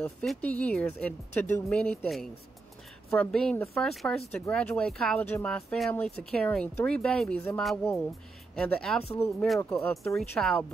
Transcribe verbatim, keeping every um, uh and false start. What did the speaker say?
Of fifty years and to do many things. From being the first person to graduate college in my family to carrying three babies in my womb and the absolute miracle of three childbirths.